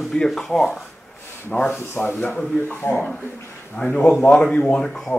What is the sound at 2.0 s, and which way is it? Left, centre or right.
Speech, left.